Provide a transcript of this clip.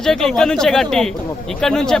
ప్రాజెక్టులు ఇక్కడ నుంచే కట్టి ఇక్కడ నుంచే.